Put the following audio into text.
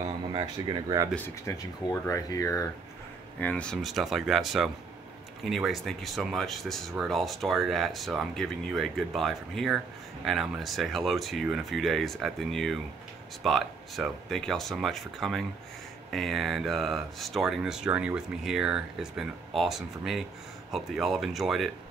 I'm actually gonna grab this extension cord right here and some stuff like that. So anyways, thank you so much. This is where it all started at. So I'm giving you a goodbye from here, and I'm gonna say hello to you in a few days at the new spot. So thank y'all so much for coming and starting this journey with me here. It's been awesome for me. Hope that y'all have enjoyed it.